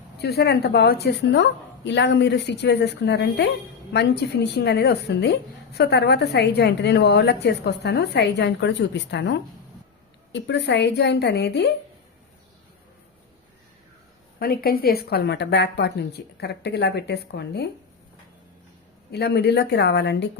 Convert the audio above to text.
చూసారు ఎంత బాగా వచ్చేసిందో. ఇలాగ మీరు స్టిచ్ వేసేసుకున్నారంటే మంచి ఫినిషింగ్ అనేది వస్తుంది. సో తర్వాత సైడ్ జాయింట్ నేను ఓవర్లాక్ చేసుకొస్తాను, సైడ్ జాయింట్ కూడా చూపిస్తాను. ఇప్పుడు సైడ్ జాయింట్ అనేది మనం ఇక్కడి నుంచి చేసుకోవాలన్నమాట. బ్యాక్ పార్ట్ నుంచి కరెక్ట్గా ఇలా పెట్టేసుకోండి. ఇలా మిడిల్లోకి రావాలండి.